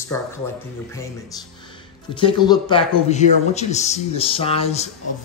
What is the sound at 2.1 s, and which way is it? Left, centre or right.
A man's voice, centre.